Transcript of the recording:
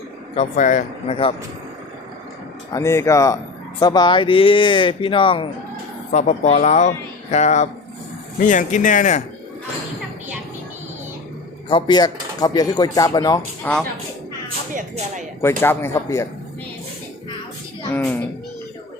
กาแฟนะครับ อันนี้ก็สบายดีพี่น้องสปปลาวครับ มีอย่างกินแน่เนี่ย มีข้าวเปียกไม่มี ข้าวเปียกข้าวเปียกคือก๋วยจั๊บอะเนาะเอา ข้าวเปียกคืออะไรอ่ะ ก๋วยจั๊บไงข้าวเปียก แม่เส้นขาวสีเหลือง อืม เส้นมีโดย